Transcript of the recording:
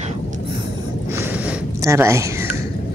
Tara ay.